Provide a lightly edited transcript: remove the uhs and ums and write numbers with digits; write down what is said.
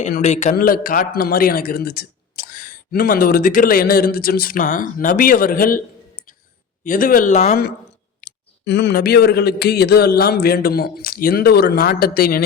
என்னுடைய கண்ணில் காட்டின மாதிரி எனக்கு இருந்துச்சு. இன்னும் அந்த ஒரு திக்ரில் என்ன இருந்துச்சுன்னு சொன்னால், நபி அவர்கள் எதுவெல்லாம் இன்னும் நபி அவர்களுக்கு எதுவெல்லாம் வேண்டுமோ, எந்த ஒரு நாட்டத்தை.